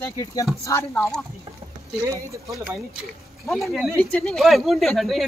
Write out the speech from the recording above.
Jacket के सारे लावा। ये तो खोल भाई नीचे। ना, ना, नीचे नहीं। ओए, मुंडे फट रहे।